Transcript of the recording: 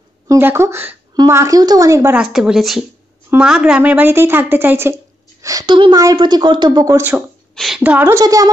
দেখো, মাকেও তো অনেকবার আসতে বলেছি, মা গ্রামের বাড়িতেই থাকতে চাইছে। তুমি মায়ের প্রতি কর্তব্য করছো। ধরো যদি আমার